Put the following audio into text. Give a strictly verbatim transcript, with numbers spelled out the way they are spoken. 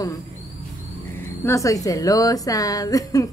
No soy celosa.